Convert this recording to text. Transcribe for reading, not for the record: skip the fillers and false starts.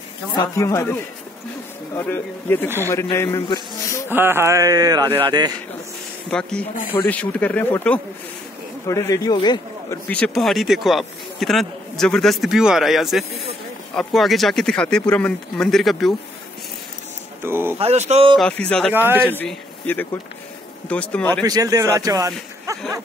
साथी हमारे। और ये देखो हमारे नए मेंबर। हाय हाय, राधे राधे। बाकी थोड़े शूट कर रहे हैं फोटो, थोड़े रेडी हो गए। और पीछे पहाड़ी देखो आप, कितना जबरदस्त व्यू आ रहा है यहाँ से। आपको आगे जाके दिखाते हैं पूरा मंदिर का व्यू। तो हाय दोस्तों, काफी ज्यादा ठंड चल रही है। ये देखो दोस्त हमारे ऑफिशियल देवराज चौहान।